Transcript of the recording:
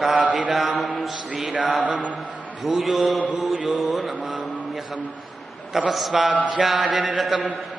లోకాభిరామం శ్రీరామం భూయో భూయో నమామ్యహం. తపస్వాధ్యాయనిరతం.